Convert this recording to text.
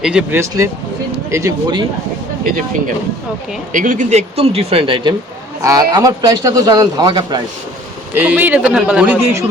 এই যে ব্রেসলেট, এই যে ঘড়ি, এই যে ফিঙ্গার, এগুলো কিন্তু একদম ডিফারেন্ট আইটেম। আর আমার প্রাইসটা তো জানেন, ধামাকা প্রাইস। এই খুবই reasonable ঘড়ি দিয়ে শুরু।